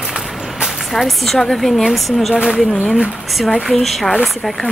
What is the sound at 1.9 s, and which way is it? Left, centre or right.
Speech, centre.